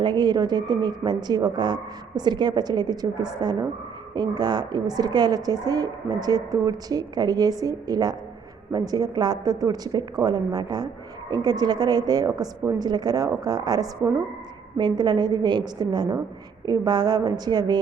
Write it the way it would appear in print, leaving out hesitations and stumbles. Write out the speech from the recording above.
అలాగే ఈరోజైతే మీకు మంచి ఒక ఉసిరికాయ పచ్చడి అయితే చూపిస్తాను. ఇంకా ఈ ఉసిరికాయలు వచ్చేసి మంచిగా తూడ్చి కడిగేసి ఇలా మంచిగా క్లాత్తో తుడిచి పెట్టుకోవాలన్నమాట. ఇంకా జీలకర్ర అయితే ఒక స్పూన్ జీలకర్ర, ఒక అర స్పూను మెంతులు అనేది వేయించుతున్నాను. ఇవి బాగా మంచిగా.